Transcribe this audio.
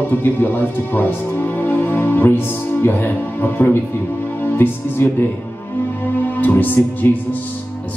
To give your life to Christ, raise your hand. I'll pray with you. This is your day to receive Jesus as